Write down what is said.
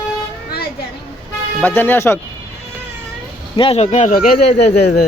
বাচ্চা নিয়ে আসক, নিয়ে আসক, নিয়ে আসক। এই যে, এই যে, এই যে, এই যে।